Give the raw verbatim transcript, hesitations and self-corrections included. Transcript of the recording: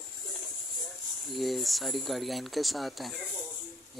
ये सारी गाड़ियाँ इनके साथ हैं।